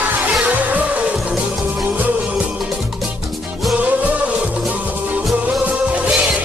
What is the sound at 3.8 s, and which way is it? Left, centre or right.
Music, right.